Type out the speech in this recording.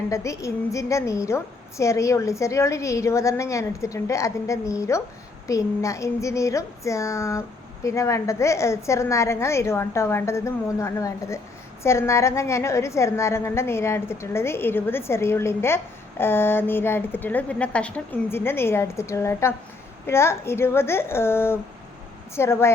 വേണ്ടത് ഇഞ്ചിന്റെ നീരും ചെറിയ ഉള്ളി ഒരു 20 എണ്ണം ഞാൻ എടുത്തിട്ടുണ്ട്. അതിന്റെ നീരും പിന്നെ ഇഞ്ചി നീരും പിന്നെ വേണ്ടത് ചെറുനാരങ്ങ നീരുമാണ് കേട്ടോ വേണ്ടത്. ഇത് മൂന്നുമാണ് വേണ്ടത്. ചെറുനാരങ്ങ ഞാൻ ഒരു ചെറുനാരങ്ങന്റെ നീരാണ് എടുത്തിട്ടുള്ളത്. 20 ചെറിയുള്ളിന്റെ നീരാണ് എടുത്തിട്ടുള്ളത്. പിന്നെ കഷ്ണം ഇഞ്ചിന്റെ നീരാണ് എടുത്തിട്ടുള്ളത് കേട്ടോ. പിന്നെ 20 ചെറുപയർ.